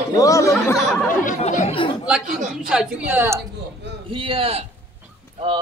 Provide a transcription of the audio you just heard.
Lakhi injuni shi akeu ye, hiye,